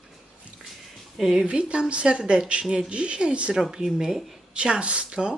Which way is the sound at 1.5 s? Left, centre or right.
Right.